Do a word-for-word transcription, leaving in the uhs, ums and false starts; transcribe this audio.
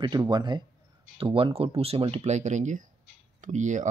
One है तो one को टू से मल्टीप्लाई करेंगे तो ये।